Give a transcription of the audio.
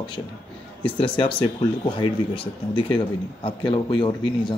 Option है। इस तरह से आप सेव फोल्डर को हाइड भी कर सकते हैं, वो दिखेगा भी नहीं, आपके अलावा कोई और भी नहीं जान।